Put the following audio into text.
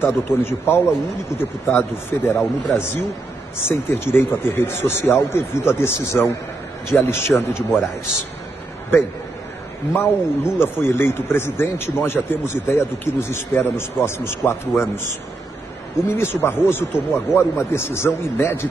Deputado Otoni de Paula, o único deputado federal no Brasil sem ter direito a ter rede social devido à decisão de Alexandre de Moraes. Bem, mal Lula foi eleito presidente, nós já temos ideia do que nos espera nos próximos 4 anos. O ministro Barroso tomou agora uma decisão inédita.